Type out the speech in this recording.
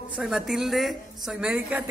Soy Matilde, soy médica.